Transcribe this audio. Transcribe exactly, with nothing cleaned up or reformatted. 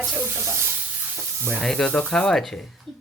છે ઉત્તપમ. બનાવી દો તો ખાવા છે.